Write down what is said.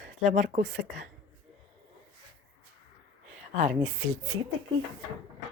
Для Маркусика. Гарні стільці такі.